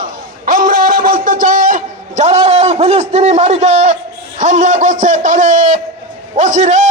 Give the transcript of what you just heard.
আমরা আরো বলতে চাই, যারা এই ফিলিস্তিনি মাটিতে হামলা করছে তাদের অচিরে।